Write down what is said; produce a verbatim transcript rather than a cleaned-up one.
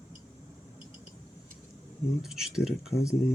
От в чотири К знімаю.